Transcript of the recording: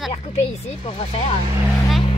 Je vais recouper ici pour refaire. Ouais.